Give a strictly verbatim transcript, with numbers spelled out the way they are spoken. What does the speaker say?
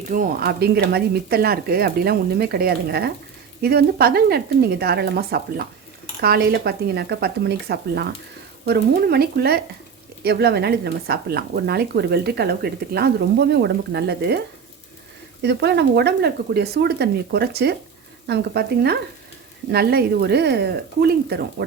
அப்படிங்கிற மாதிரி மித்தெல்லாம் இருக்குது. அப்படிலாம் ஒன்றுமே கிடையாதுங்க. இது வந்து பகல் நேரத்தில் நீங்கள் தாராளமாக சாப்பிட்லாம். காலையில் பார்த்தீங்கன்னாக்கா பத்து மணிக்கு சாப்பிட்லாம். ஒரு மூணு மணிக்குள்ளே எவ்வளோ வேணாலும் இது நம்ம சாப்பிட்லாம். ஒரு நாளைக்கு ஒரு வெள்ளரிக்காய் அளவுக்கு எடுத்துக்கலாம். அது ரொம்பவுமே உடம்புக்கு நல்லது. இது போல் நம்ம உடம்புல இருக்கக்கூடிய சூடு தன்மையை குறைச்சி நமக்கு பார்த்திங்கன்னா நல்ல இது ஒரு கூலிங் தரும்.